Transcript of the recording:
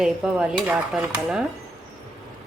అయిపోవాలి వాటర్ అంతా.